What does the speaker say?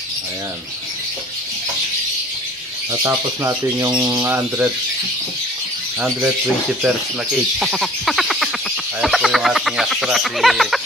Ayan. Natapos natin yung 100 120 pairs na cage. Ayan po yung ating extra si.